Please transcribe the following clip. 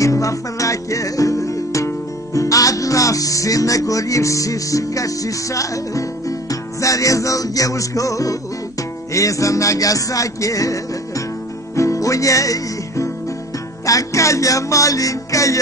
Во фраке. Однажды, накурившись гашиша, зарезал девушку из Нагасаки. У ней такая маленькая.